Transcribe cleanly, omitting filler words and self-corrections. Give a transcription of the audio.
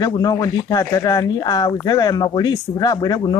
Kunoko ndithu adzatani, auzeka ya mapolisi kuti abwere kuno.